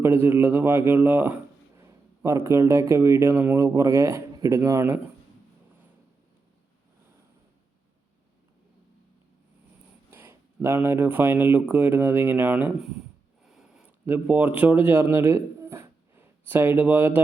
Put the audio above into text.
ഉൾപ്പെടുത്തിയിട്ടുള്ളത്. ബാക്കിയുള്ള വർക്കുകളുടെയൊക്കെ വീഡിയോ നമ്മൾ പുറകെ ഇടുന്നതാണ്. ഇതാണ് ഒരു ഫൈനൽ ലുക്ക് വരുന്നത്. ഇങ്ങനെയാണ്. ഇത് പോർച്ചോട് ചേർന്നൊരു സൈഡ് ഭാഗത്താണ്.